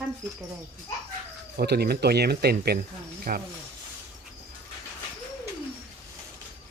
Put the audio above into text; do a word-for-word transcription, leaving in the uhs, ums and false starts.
ขั้นปิดก็ได้ โอ้ตัวนี้มันตัวใหญ่มันเต้นเป็น ค่ะ ครับ